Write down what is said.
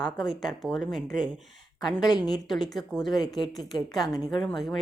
காக்க வைத்தார் போலும் என்று கண்களில் நீர் துளிக்க கூதுவரை கேட்க கேட்க அங்கு நிகழும் மகிமை.